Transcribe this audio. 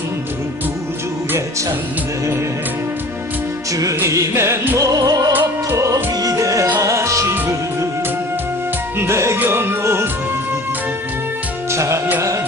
구주에 찾네. 주님의 높고 위대하심을 내 영혼이 찬양.